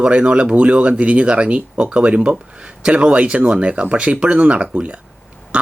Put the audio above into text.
പറയുന്ന പോലെ ഭൂലോകം തിരിഞ്ഞ് കറങ്ങി ഒക്കെ വരുമ്പം ചിലപ്പോൾ വഹിച്ചെന്ന് വന്നേക്കാം. പക്ഷേ ഇപ്പോഴൊന്നും നടക്കില്ല.